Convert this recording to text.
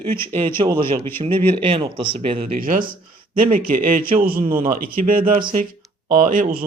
3EC olacak biçimde bir E noktası belirleyeceğiz. Demek ki EC uzunluğuna 2B dersek AE uzunluğuna